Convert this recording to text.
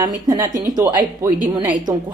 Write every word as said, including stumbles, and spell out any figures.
Gamit na natin ito ay pwede mo na itong